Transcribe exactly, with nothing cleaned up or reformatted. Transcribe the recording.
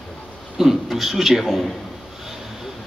Nous suggérons.